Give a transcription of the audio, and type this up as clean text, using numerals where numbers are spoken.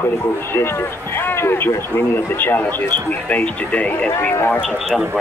Critical resistance to address many of the challenges we face today as we march and celebrate.